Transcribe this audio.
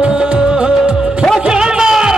हो कि होइन?